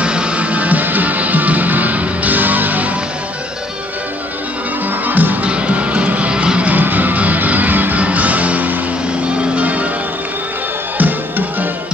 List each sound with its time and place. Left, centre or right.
0.0 s music: centre; by 2.9 s right
5.0 s music: right; by 6.7 s centre
6.7 s music: right
11.0 s music: right